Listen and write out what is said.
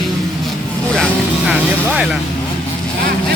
พูดอ่ะ เรียบร้อยละ